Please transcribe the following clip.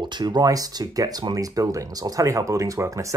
2 rice to get to one of these buildings. I'll tell you how buildings work in a second.